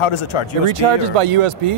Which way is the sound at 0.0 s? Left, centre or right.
Left.